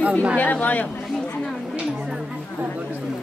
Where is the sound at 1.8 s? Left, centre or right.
Right.